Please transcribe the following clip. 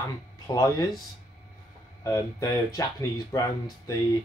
Ampliers. They're a Japanese brand. They